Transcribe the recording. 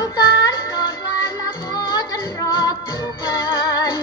สารโปรดวานมาขอฉันรอผู้กัน